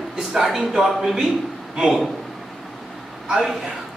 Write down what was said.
Starting torque will be more.